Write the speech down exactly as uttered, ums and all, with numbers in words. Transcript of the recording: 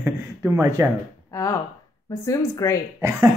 To my channel. Oh, Masoom's great.